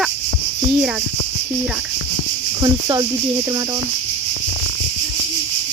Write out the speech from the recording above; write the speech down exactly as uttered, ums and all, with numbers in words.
Sì, raga, sì, raga. Con i soldi dietro, madonna.